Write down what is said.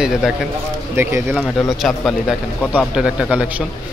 এই যে দেখেন, দেখিয়ে দিলাম, এটা হলো চাঁদবালি। দেখেন কত আপডেট একটা কালেকশন।